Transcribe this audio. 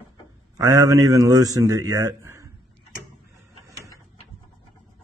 I haven't even loosened it yet.